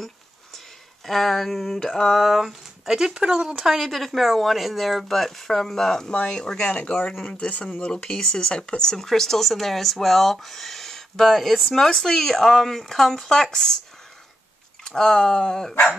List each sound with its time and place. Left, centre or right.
1.0 s speech: centre
2.1 s speech: centre
3.8 s speech: centre
6.0 s speech: left
7.2 s speech: left
7.8 s speech: centre
8.4 s speech: left
8.9 s speech: centre
14.9 s speech: centre